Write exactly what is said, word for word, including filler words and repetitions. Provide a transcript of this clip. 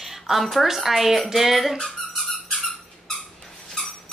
Um, first I did